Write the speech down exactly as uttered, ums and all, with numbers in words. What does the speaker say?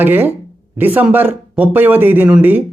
అలాగే డిసెంబర్ ముప్పైవ తేదీ నుండి.